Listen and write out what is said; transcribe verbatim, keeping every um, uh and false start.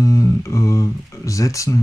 Äh, setzen.